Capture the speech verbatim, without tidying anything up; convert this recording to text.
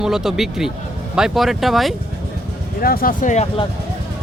মূলত বিক্রি। ভাই, পরেরটা ভাই? এটা আছে এক লাখ।